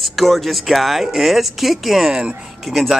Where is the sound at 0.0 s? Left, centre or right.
Centre.